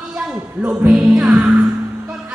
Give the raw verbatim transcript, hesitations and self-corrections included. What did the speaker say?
Iyang lubi. Kon.